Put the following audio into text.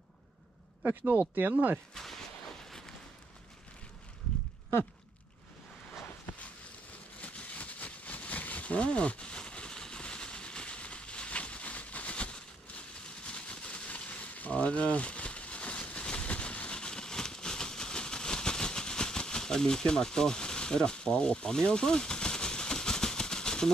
Det er ikke noe åte igjen her. Ja, ja. Har minken vært og rappa åta mi, altså. Så